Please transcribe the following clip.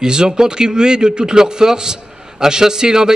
Ils ont contribué de toutes leurs forces à chasser.